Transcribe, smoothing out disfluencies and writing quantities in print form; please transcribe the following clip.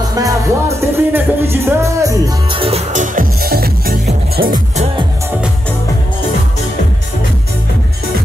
Mea, foarte bine, felicitări!